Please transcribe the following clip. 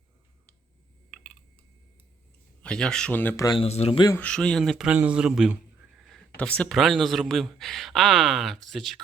А я що неправильно зробив? Що я неправильно зробив? Та все правильно зробив. А, все чекай.